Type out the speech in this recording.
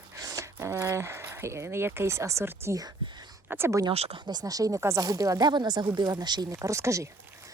Якийсь асорті. А це боняшка десь нашийника загубила. Де вона загубила нашийника? Розкажи.